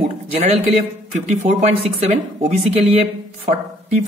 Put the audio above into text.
General के लिए 54.67, OBC के लिए 40।